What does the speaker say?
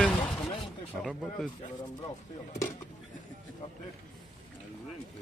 Работает.